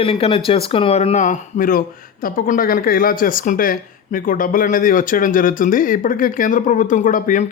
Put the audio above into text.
Link అనేది చేసుకుని వారున్న మీరు తప్పకుండా కనుక ఇలా చేసుకుంటే మీకు డబ్బులు అనేది వచ్చేయడం జరుగుతుంది. ఇప్పటికే కేంద్ర ప్రభుత్వం కూడా పిఎం.